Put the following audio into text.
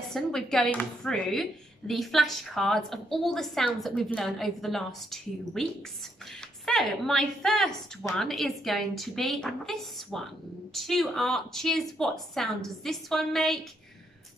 Lesson, we're going through the flashcards of all the sounds that we've learned over the last 2 weeks. So my first one is going to be this one. Two arches. What sound does this one make?